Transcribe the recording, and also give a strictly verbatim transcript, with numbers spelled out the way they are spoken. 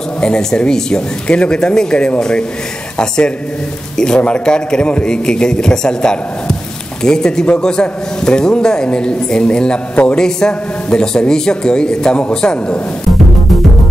En el servicio, que es lo que también queremos hacer y remarcar, queremos que, que resaltar, que este tipo de cosas redunda en, el, en, en la pobreza de los servicios que hoy estamos gozando.